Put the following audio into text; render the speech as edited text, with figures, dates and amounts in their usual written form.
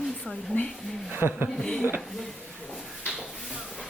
써있네.